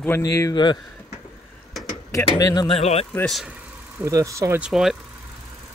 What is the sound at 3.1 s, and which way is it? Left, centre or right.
Speech, centre.